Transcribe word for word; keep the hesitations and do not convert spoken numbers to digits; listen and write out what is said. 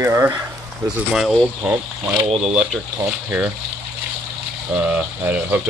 We are. This is my old pump, my old electric pump here. Uh, I had it hooked